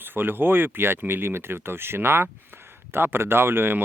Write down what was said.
З фольгою 5 мм товщина та придавлюємо.